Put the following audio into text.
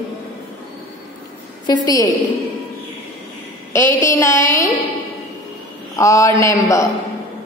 58. 89 odd number.